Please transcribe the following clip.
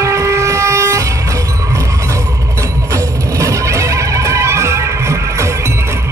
(no speech)